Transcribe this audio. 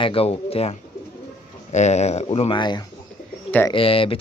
حاجة وبتاع. قولوا معايا.